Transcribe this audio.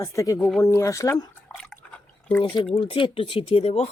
কাছ থেকে গোবর নিয়ে আসলাম, নিয়ে এসে গুলছি, একটু ছিটিয়ে দেবো।